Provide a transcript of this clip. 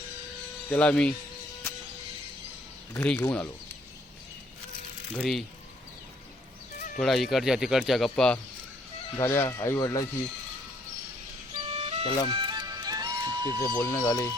त्याला मी घरी घेऊन आलो. घरी थोडा इकडच्या तिकडच्या गप्पा झाल्या आईवडिलांशी, त्याला तिचं बोलणं झाले.